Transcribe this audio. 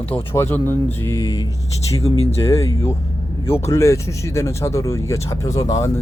더 좋아졌는지 지금 이제 요 근래에 출시되는 차들은 이게 잡혀서 나왔는지.